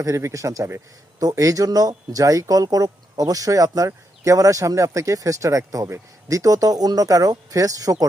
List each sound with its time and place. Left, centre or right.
0.0 s speech: right